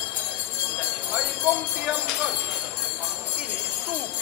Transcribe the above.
开光点转，一年四。